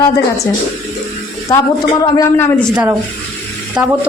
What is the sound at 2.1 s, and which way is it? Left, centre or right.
Speech, centre.